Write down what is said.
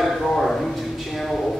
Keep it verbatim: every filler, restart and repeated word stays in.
Grow our YouTube channel.